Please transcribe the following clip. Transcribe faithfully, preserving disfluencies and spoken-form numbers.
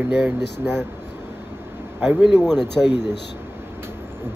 And there and this and that. I really want to tell you this.